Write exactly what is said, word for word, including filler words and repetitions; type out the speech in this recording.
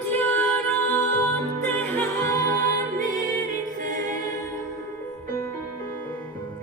Gör upp det här mer ikväll.